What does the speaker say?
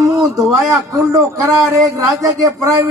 मुंह धुवाया, कुल्लो करा रे एक राजा के प्राइवेट।